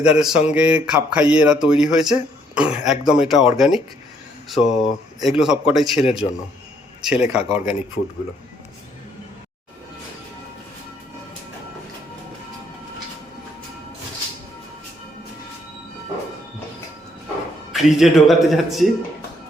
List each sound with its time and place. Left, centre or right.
0.0 s a man's voice: centre
6.1 s a man's voice: left
7.0 s a man's voice: centre
17.7 s a man's voice: centre